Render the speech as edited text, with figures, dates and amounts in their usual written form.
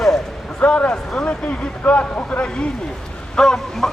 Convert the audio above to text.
Зараз великий відкат в Україні до.